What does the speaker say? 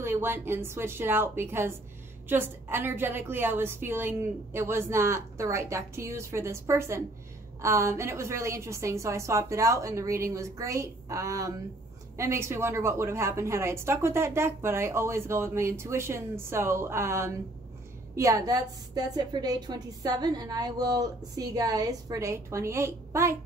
Went and switched it out because just energetically I was feeling it was not the right deck to use for this person. And it was really interesting, so I swapped it out and the reading was great. It makes me wonder what would have happened had I had stuck with that deck, but I always go with my intuition. So yeah, that's it for day 27, and I will see you guys for day 28. Bye!